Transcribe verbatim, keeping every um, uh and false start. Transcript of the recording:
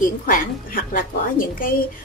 Chuyển khoản hoặc là có những cái.